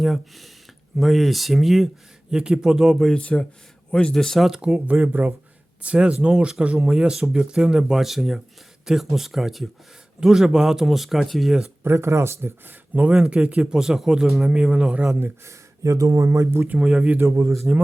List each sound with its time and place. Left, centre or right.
0.0 s speech: centre
3.2 s speech: centre
4.4 s speech: centre
5.0 s speech: right
6.3 s speech: centre
11.8 s speech: right
12.9 s speech: right
15.4 s speech: right
16.7 s speech: centre
17.2 s speech: right